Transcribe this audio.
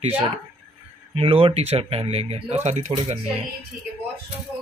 T shirt, हम lower T shirt पहन लेंगे, शादी थोड़ी करनी है। ठीक है, वॉशरूम।